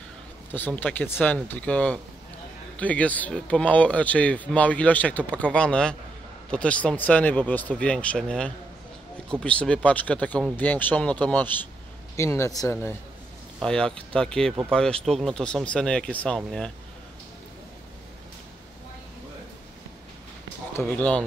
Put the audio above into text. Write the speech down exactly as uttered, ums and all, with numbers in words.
To są takie ceny, tylko tu jak jest pomału, raczej w małych ilościach to pakowane, to też są ceny po prostu większe, nie? Jak kupisz sobie paczkę taką większą, no to masz inne ceny. A jak takie po parę sztuk, no to są ceny jakie są, nie? Tak to wygląda.